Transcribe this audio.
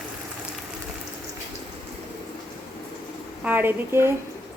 আর এদিকে